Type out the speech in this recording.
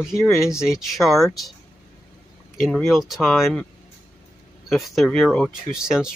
Here is a chart in real time of the rear O2 sensor.